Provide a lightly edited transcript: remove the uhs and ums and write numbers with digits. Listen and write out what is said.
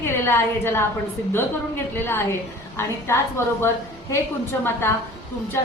केलेलं आहे, ज्याला आपण सिद्ध करून घेतलेलं आहे. आणि त्याचबरोबर हे कुंचमाता तुमच्या.